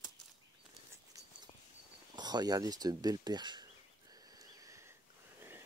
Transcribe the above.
Oh, regardez cette belle perche.